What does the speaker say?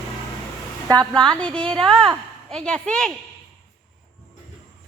จับหลานดีๆเด้อ เอ็งอย่าซิ่ง